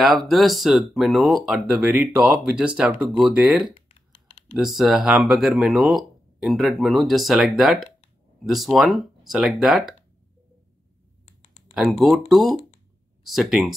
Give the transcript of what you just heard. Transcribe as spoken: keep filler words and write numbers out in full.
Have this uh, menu at the very top. We just have to go there. This uh, hamburger menu, internet menu, just select that. This one, select that and go to settings.